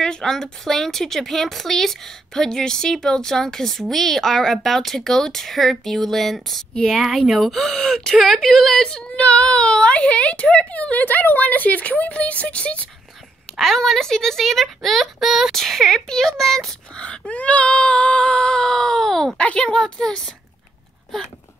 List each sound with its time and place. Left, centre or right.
0.0 s a woman's voice: centre
8.8 s speech: centre
13.6 s a woman's voice: centre
16.9 s speech: left
19.3 s speech: left